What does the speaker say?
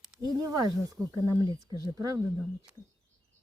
И не важно, сколько нам лет, скажи, правда, дамочка?